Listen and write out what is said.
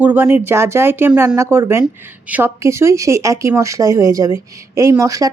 কুরবানির যা যা আইটেম রান্না করবেন সব কিছুই সেই একই মশলায় হয়ে যাবে। এই মশলা।